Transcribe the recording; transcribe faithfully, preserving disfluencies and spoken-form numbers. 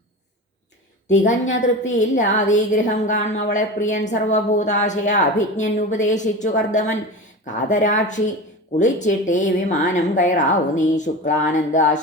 തികഞ്ഞ തൃപ്തിയില്ലാതെ ഗൃഹം കാൺമവളെ പ്രിയൻ സർവഭൂതാശയ അഭിജ്ഞൻ ഉപദേശിച്ചു കർദ്ദമൻ. കാതരാക്ഷി കുളിച്ചിട്ടേ വിമാനം കയറാവു നീ ശുക്ലാനന്ദ.